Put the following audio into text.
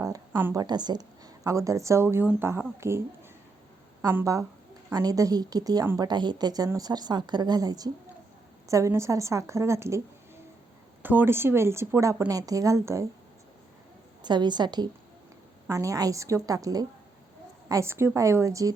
आंबट असेल. अगोदर चव घेऊन पहा की आंबा आणि दही किती आंबट आहे, त्याच्यानुसार साखर घालायची. चवीनुसार साखर घातली. थोडीशी वेलची पूड आपण येथे घालतो आहे चवीसाठी आणि आईस क्यूब टाकले. आईसक्यूबऐवजी.